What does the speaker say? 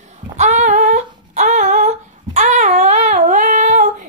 Oh, oh, oh, oh.